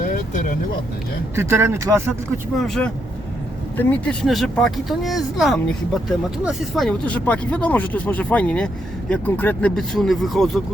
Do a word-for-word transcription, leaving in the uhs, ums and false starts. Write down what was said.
Tereny ładne, nie? Ty tereny klasa, tylko ci powiem, że te mityczne rzepaki to nie jest dla mnie chyba temat. U nas jest fajnie, bo te rzepaki, wiadomo, że to jest może fajnie, nie? Jak konkretne bycuny wychodzą,